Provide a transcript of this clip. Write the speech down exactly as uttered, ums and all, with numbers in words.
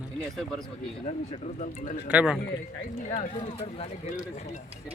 ಇನ್ನು ಹೆಸರು ಬರ್ಸ್ಬೇಕು ಈಗ. ಕೈ ಬಿಡೋಣ.